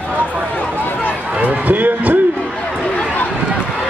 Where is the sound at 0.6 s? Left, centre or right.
Left.